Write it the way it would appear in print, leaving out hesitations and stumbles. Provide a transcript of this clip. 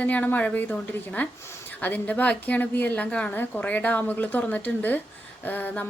തന്നെയാണ് മഴ പെയ്തുകൊണ്ടിരിക്കണേ. അതിന്റെ ബാക്കിയാണ് ഇപ്പോൾ ഈ എല്ലാം കാണുന്നത്. കുറേ ഡാമുകൾ തുറന്നിട്ടുണ്ട്.